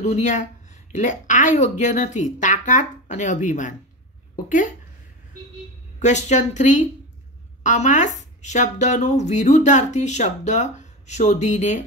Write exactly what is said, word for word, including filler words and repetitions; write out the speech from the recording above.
દુનિયા. એટલે આ યોગ્ય નથી, તાકાત અને અભિમાન. Okay, question three, અમાસ શબ્દનો વિરુદ્ધાર્થી શબ્દ શોધીને.